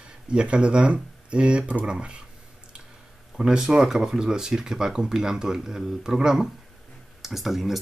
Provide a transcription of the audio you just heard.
Y acá le dan programar. Con eso acá abajo les voy a decir que va compilando el programa. Esta línea.